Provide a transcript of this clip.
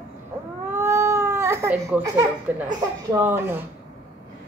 Այդ գործերով գնաս, ջանը։